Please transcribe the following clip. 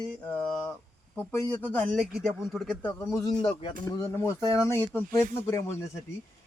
पपई आता झालेलं किती आपण थोडक्यात आता मोजून दाखवूया. आता मोजून मोजता येणार नाही, पण प्रयत्न करूया मोजण्यासाठी.